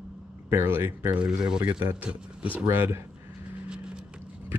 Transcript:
Barely was able to get that to this red.